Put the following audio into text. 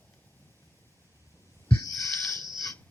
(no speech)